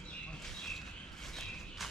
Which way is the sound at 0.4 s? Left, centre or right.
Centre.